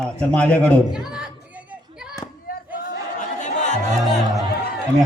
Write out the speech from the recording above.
चल माझ्याकडून. आणि.